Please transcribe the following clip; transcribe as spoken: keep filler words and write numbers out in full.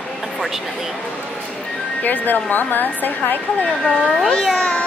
Unfortunately. Here's little mama. Say hi, Kalea Rose. Hiya.